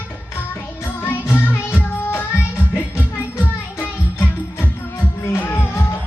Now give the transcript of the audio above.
ขอให้รวยขอให้รวยที่มาช่วยให้ตังค์กับหนู นี่